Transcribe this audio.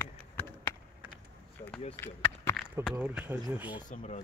Sad jeste, ali Pa dobro, sad jeste. Ovo sam radio.